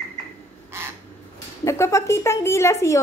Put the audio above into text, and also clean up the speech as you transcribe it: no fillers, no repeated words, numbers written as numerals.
Nagpapakitang gila si.